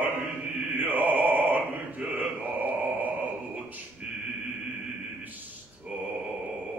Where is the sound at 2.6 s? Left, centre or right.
Right.